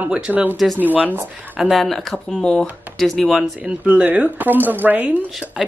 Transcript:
Which are little Disney ones, and then a couple more Disney ones in blue. From the range, I